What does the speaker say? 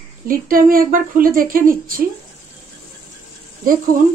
লিডটা আমি একবার খুলে দেখে নিচ্ছি। দেখুন।